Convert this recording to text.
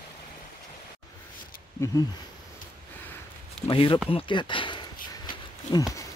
Mahirap umakyat.